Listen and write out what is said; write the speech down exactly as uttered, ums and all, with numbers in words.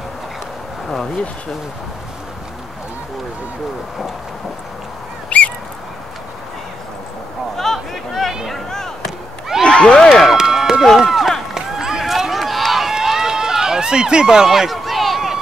Oh, hier is zo. Yeah! Look at him. Uh, C T, by the way.